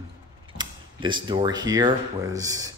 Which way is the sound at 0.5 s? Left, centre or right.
Centre.